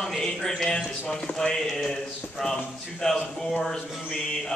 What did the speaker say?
The 8th grade band is going to play is from 2004's movie.